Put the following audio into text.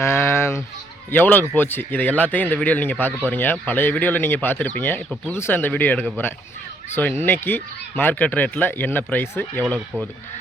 எவ்வளோக்கு போச்சு, இதை எல்லாத்தையும் இந்த வீடியோவில் நீங்கள் பார்க்க போகிறீங்க. பழைய வீடியோவில் நீங்கள் பார்த்துருப்பீங்க. இப்போ புதுசாக இந்த வீடியோ எடுக்க போகிறேன். ஸோ இன்றைக்கி மார்க்கெட் ரேட்டில் என்ன ப்ரைஸு, எவ்வளோக்கு போகுது.